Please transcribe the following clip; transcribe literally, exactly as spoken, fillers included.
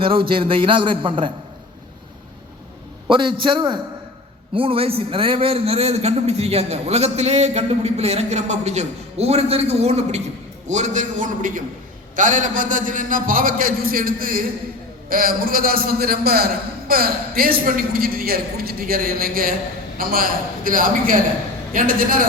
நிறைவு செய்த இனாகுரேட் பண்ணுறேன். ஒரு சிறுவன் மூணு வயசு. நிறைய பேர் நிறைய இது கண்டுபிடிச்சிருக்காங்க. உலகத்திலே கண்டுபிடிப்பில் எனக்கு ரொம்ப பிடிச்சது. ஒவ்வொருத்தருக்கும் ஒன்று பிடிக்கும், ஒவ்வொருத்தருக்கும் ஒன்று பிடிக்கும். காலையில் பார்த்தாச்சுன்னா பாவக்காய் ஜூஸ் எடுத்து அஹ், முருகதாஸ் வந்து ரொம்ப ரொம்ப டேஸ்ட் பண்ணி குடிச்சிட்டு இருக்காரு குடிச்சிட்டு இருக்காரு. எங்க நம்ம இதில் அமிக்கால ஏன்டா சொன்னார்.